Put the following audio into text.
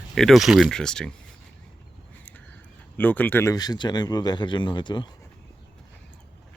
এটাও খুব interesting, local television চ্যানেলগুলো দেখার জন্য হয়তো।